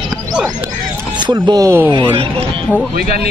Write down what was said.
Full ball.